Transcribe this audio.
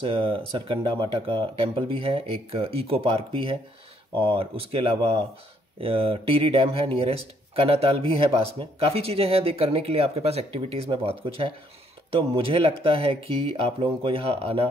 सरकंडा माता का टेम्पल भी है, एक इको पार्क भी है, और उसके अलावा टिहरी डैम है नियरेस्ट, कनाताल भी है पास में। काफ़ी चीज़ें हैं देख करने के लिए, आपके पास एक्टिविटीज़ में बहुत कुछ है। तो मुझे लगता है कि आप लोगों को यहाँ आना।